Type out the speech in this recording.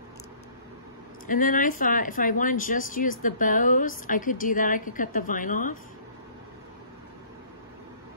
And then I thought if I want to just use the bows, I could do that. I could cut the vine off.